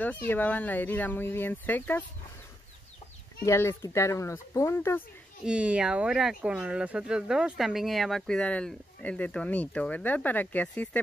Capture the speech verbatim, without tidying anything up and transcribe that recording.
Dos llevaban la herida muy bien secas, ya les quitaron los puntos y ahora con los otros dos también ella va a cuidar el, el de Tonito, ¿verdad? Para que así esté.